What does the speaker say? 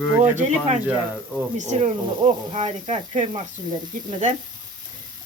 Boğaceli pancar. Misir Of, of, of, unlu, oh, of. harika köy mahsulleri gitmeden.